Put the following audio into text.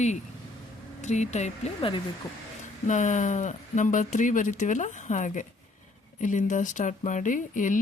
3 ಟೈಪ್ಲಿ ಬರಿಬೇಕು. ನಂಬರ್ 3 ಬರಿತೀವಲ್ಲ ಹಾಗೆ ಇಲ್ಲಿಂದ ಸ್ಟಾರ್ಟ್ ಮಾಡಿ ಎಲ್ಲಿ.